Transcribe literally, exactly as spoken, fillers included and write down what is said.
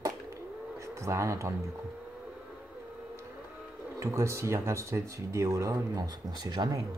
Je pouvais rien entendre du coup. En tout cas, s'il regarde cette vidéo là, lui, on, on sait jamais.